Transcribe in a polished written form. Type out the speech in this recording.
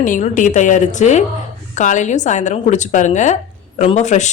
நீங்களும் டீ தயாரித்து காலையிலையும் சாயந்தரமும் குடிச்சு பாருங்கள். ரொம்ப ஃப்ரெஷ்.